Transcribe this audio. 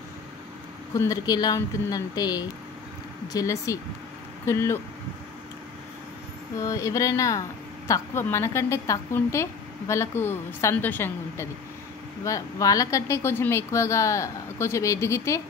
కొందరికి ఎలా ఉంటుందంటే జెలసీ, కుళ్ళు. ఎవరైనా తక్కువ, మనకంటే తక్కువ ఉంటే వాళ్ళకు సంతోషంగా ఉంటుంది. వాళ్ళకంటే కొంచెం ఎక్కువగా కొంచెం ఎదిగితే.